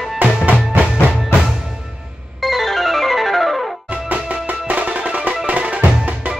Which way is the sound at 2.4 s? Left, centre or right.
Centre.